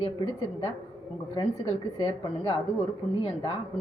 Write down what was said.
பிடிச்சிருந்தா உங்கள் ஃப்ரெண்ட்ஸுகளுக்கு ஷேர் பண்ணுங்கள். அது ஒரு புண்ணியம்தான்.